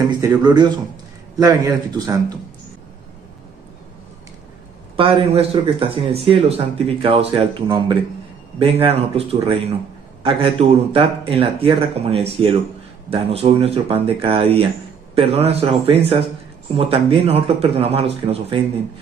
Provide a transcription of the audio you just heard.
Misterio glorioso, la venida del Espíritu Santo. Padre nuestro que estás en el cielo, santificado sea tu nombre. Venga a nosotros tu reino. Hágase tu voluntad en la tierra como en el cielo. Danos hoy nuestro pan de cada día. Perdona nuestras ofensas, como también nosotros perdonamos a los que nos ofenden.